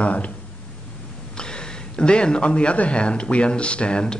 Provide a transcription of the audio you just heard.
Then, on the other hand, we understand